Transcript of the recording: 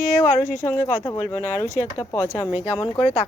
কেউ আরুষির সঙ্গে কথা বলবে না, আরুষি একটা পচা মেয়ে, কেমন করে।